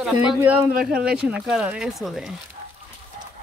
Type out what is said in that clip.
Ten cuidado, no te va a caer leche en la cara de eso, de...